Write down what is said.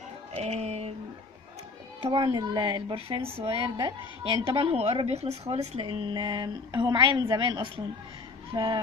طبعا البرفان الصغير ده يعني طبعا هو قرب يخلص خالص، لأن هو معايا من زمان أصلا.